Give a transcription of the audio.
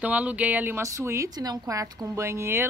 Então aluguei ali uma suíte, né, um quarto com banheiro.